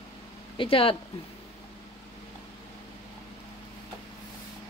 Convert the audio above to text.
Richard.